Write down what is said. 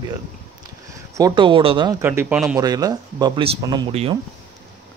முடியாது. ஃபோட்டோவோடு தான் கண்டிப்பான முறையில் பப்ளிஷ் பண்ண முடியும்.